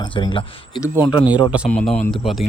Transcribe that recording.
சரிங்களா? இது போன்ற நீரோட்ட சம்மந்தம் வந்து பார்த்திங்கன்னா.